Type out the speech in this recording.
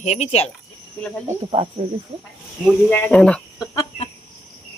Heavy চাল। একটু পাত্র দিছে। না।